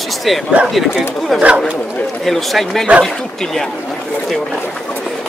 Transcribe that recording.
Sistema vuol dire che tu lavori e lo sai meglio di tutti gli altri, la teoria.